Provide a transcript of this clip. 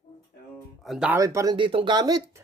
Ang dami pa rin ditong gamit.